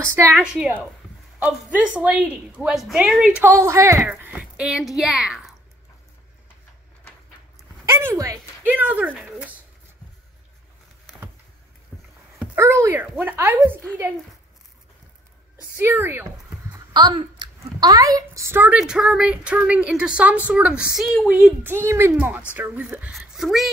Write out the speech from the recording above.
Mustachio of this lady who has very tall hair, and yeah. Anyway, in other news, earlier when I was eating cereal, I started turning into some sort of seaweed demon monster with three